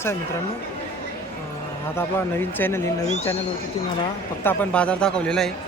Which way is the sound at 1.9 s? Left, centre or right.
Centre.